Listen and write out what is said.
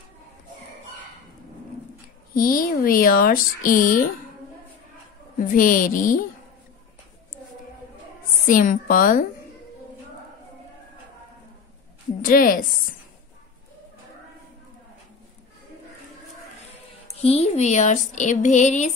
He wears a very simple dress. He wears a very